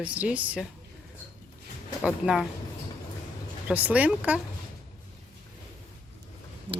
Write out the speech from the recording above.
Розрісся одна рослинка.